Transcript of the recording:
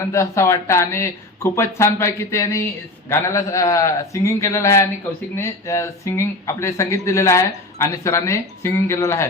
आनंद असा वाटतं आणि खूपच छानपैकी त्यांनी गाण्याला सिंगिंग केलेलं आहे आणि कौशिकने सिंगिंग आपले संगीत दिलेलं आहे आणि सरांनी सिंगिंग केलेलं आहे.